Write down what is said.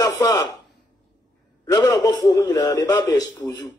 Fa Reverend ɔbɔfoɔ ho nyinaa meba abɛ expose.